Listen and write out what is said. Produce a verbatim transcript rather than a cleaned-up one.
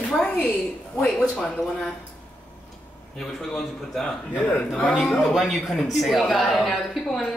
Right. Wait, which one? The one I... Yeah, which were the ones you put down? Yeah, the one you, the one you couldn't say out We gotta loud. know. The people want to